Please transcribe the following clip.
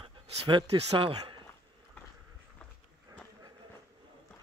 Sveti Sava.